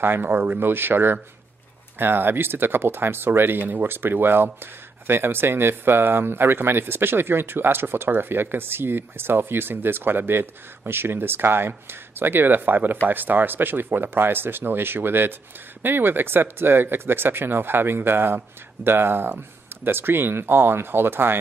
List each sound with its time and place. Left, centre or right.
0.0 s speech: right